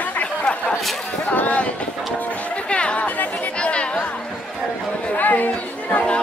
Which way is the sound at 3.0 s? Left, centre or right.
Left.